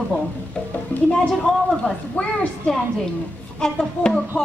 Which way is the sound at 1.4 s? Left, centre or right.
Centre.